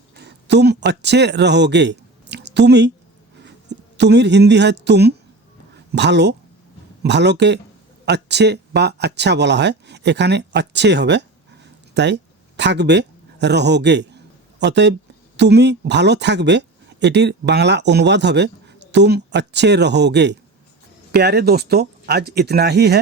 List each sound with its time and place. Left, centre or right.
0.2 s speech: right
5.7 s a sound: right
7.0 s speech: right